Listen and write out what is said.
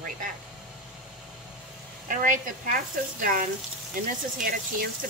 Right back. All right, the pasta's done, and this has had a chance to